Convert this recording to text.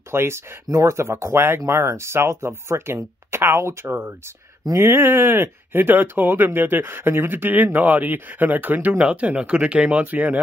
Place north of a quagmire and south of frickin' cow turds. Yeah, and I told him that and he was being naughty, and I couldn't do nothing. I could have came on CNN.